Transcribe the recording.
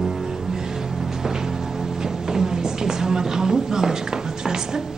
Հիմա ես քեզ համար համով բաներ կպատրաստեմ։